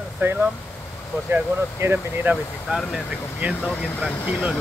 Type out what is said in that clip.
Salem, por si algunos quieren venir a visitar, les recomiendo, bien tranquilo.